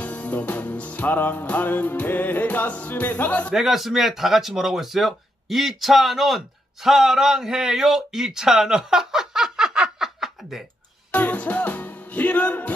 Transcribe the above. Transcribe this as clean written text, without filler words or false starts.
너만 사랑하는 내 가슴에 다 같이 내 가슴에 다 같이 뭐라고 했어요? 이찬원 사랑해요 이찬원. 네. 이름.